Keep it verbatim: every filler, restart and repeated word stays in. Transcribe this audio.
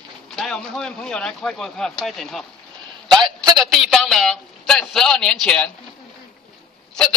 来，我们后面朋友来，快过快快点哈。来，这个地方呢，在十二年前，这个。